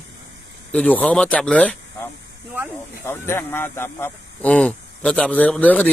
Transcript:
อยู่ๆเขาก็มาจับเลย ครับ เขาแจ้งมาจับครับ แล้วจับเสร็จเดินคดี